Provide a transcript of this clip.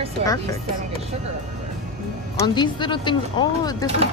So Perfect. At least I don't get sugar everywhere. On these little things, oh, this is.